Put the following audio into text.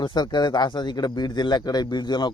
अग्रसर करत असंच इकडे बीड जिल्ह्याकडे, बीड जिल्हा.